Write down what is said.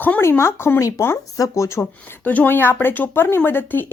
ખમણીમાં ખમણી પણ શકો છો. તો જો અહીંયા આપણે ચોપરની મદદથી.